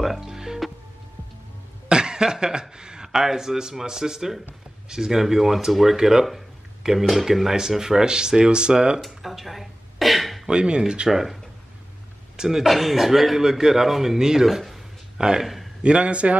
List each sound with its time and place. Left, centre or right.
0.0 s music: centre
1.9 s cough: right
2.8 s a man's voice: centre
9.0 s a sound: centre
10.5 s a man's voice: right
11.1 s speech: centre
12.4 s a man's voice: centre
15.1 s a man's voice: centre
15.4 s a sound: centre
15.8 s a man's voice: right